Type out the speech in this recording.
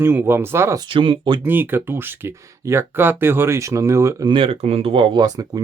Вам зараз, чому одній катушки я категорично не рекомендував власнику.